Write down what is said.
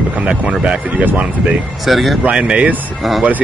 Become that cornerback that you guys want him to be? Say it again. Ryan Mays, what is he?